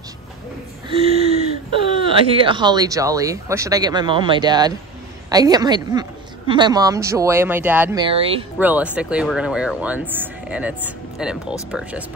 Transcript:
I could get Holly Jolly. What should I get my mom, my dad? I can get my mom Joy, my dad Mary. Realistically, we're gonna wear it once, and it's an impulse purchase.